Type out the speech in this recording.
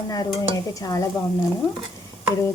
ఉన్నారు? నేనైతే చాలా బాగున్నాను. ఈరోజు.